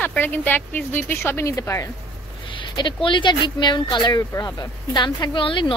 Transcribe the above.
আপনারা কিন্তু এক পিস দুই পিস সবই নিতে পারেন। এটা কলিজা ডিপ মেরুন কালারের উপর হবে, দাম থাকবে অনলি।